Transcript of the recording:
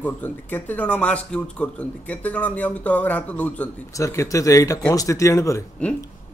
କରୁଛନ୍ତି, କେତେ ଜଣ ମାସ୍କ ୟୁଜ୍ କରୁଛନ୍ତି, କେତେ ଜଣ ନିୟମିତ ଭାବରେ ହାତ ଧୋଉଛନ୍ତି? ସାର୍, କେତେ ଏଇଟା କ'ଣ ସ୍ଥିତି ଆଣିପାରେ?